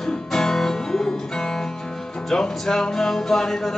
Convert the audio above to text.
Don't tell nobody, but